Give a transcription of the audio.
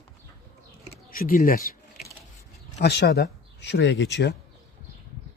Şu diller aşağıda şuraya geçiyor.